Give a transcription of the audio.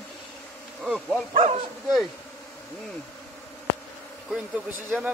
Oh, bhal para gusibi de. Queen to gusi jana.